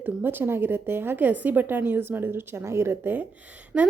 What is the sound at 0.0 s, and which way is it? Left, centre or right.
A woman's voice, right.